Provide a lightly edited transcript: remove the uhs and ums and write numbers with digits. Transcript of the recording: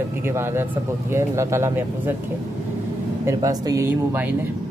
की वारदात सब होती है। अल्लाह ताला महफूज रखे। मेरे पास तो यही मोबाइल है।